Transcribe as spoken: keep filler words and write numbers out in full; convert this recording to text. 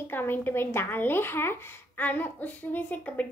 Comment में डालने हैं और मैं उसमें से कमेंट।